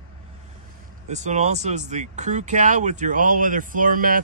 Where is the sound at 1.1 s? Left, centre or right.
Centre.